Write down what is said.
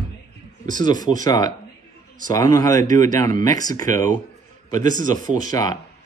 This is a full shot. So I don't know how they do it down in Mexico, but this is a full shot.